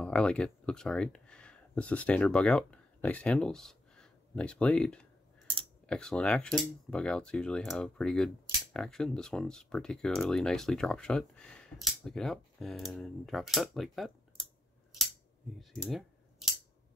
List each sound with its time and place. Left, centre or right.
0.0 s speech: centre
15.7 s clicking: centre